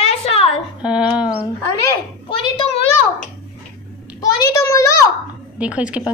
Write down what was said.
साल। हाँ। अरे कोनी तो मोलो, कोनी तो मोलो। देखो इसके।